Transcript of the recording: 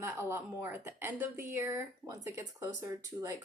That a lot more at the end of the year once it gets closer to like